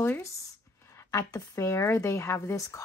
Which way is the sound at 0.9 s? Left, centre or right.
Left.